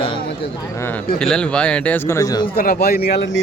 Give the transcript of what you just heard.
పిల్లల్ని బాగా ఎంట వేసుకొని వచ్చిన. చూస్తారా బాగా.